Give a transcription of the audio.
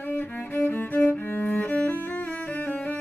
(no speech)